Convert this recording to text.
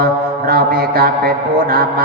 เรามีกรรมเป็นผู้นำม